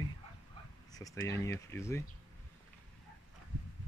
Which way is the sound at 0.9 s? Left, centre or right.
Centre.